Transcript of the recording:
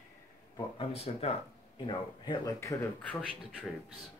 But having said that, you know, Hitler could have crushed the troops.